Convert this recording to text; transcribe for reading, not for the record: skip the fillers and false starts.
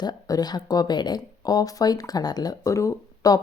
ഒരു ഹക്കോബയുടെ of white കളറിൽ ഒരു ടോപ്പ്.